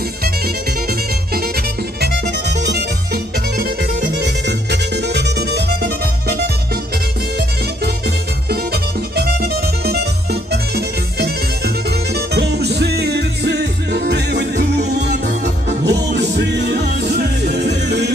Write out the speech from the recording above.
Komšinice, nemoj tuvat, komšija će tebe.